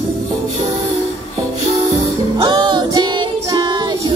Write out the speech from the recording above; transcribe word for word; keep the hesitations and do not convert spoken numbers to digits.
Oh, data.